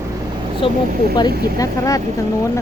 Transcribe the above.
ชมองค์ปู่ปาริจิตนาคราชอยู่ทางโน้นนะ